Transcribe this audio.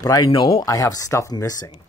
But I know I have stuff missing.